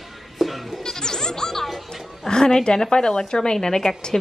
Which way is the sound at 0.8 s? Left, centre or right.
Centre.